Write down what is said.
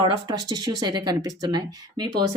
Lot of trust issues అయితే కనిపిస్తున్నాయి. మీ person.